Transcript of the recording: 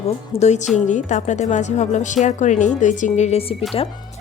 দই চিংড়ি। তা আপনাদের মাঝে ভাবলাম শেয়ার করে নিই দই চিংড়ির রেসিপিটা।